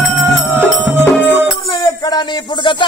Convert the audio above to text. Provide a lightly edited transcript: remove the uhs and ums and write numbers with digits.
ఎక్కడ నీ పుట్టుక?